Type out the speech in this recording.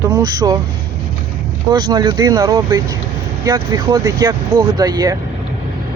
Тому що кожна людина робить, як виходить, як Бог дає.